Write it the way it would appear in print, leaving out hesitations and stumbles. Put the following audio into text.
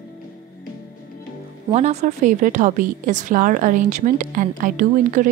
One of her favorite hobby is flower arrangement, and I do encourage